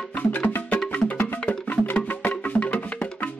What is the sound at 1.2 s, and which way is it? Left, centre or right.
Music, left.